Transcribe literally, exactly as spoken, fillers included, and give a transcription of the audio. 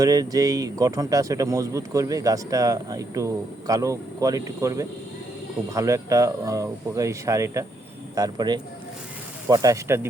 যেই গঠনটা আছে ওটা মজবুত করবে, গাছটা একটু কালো কোয়ালিটি করবে। খুব ভালো একটা উপকারী সার এটা। তারপরে পটাশটা।